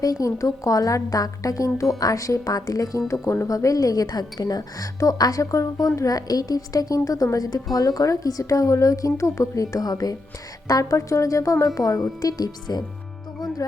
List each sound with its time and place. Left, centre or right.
0.0 s a woman's voice: left
12.2 s a woman's voice: left